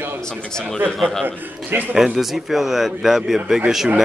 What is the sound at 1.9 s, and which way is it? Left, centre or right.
A man's voice, centre.